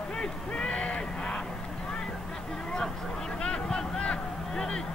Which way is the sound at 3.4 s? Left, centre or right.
Centre.